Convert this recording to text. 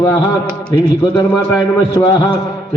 સ્વાહા. હ્રીમ શિકોતર માતાય નમઃ સ્વાહા.